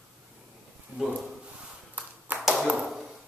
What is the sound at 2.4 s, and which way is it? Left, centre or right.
Tap, centre.